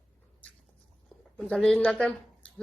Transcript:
Madaliin natin.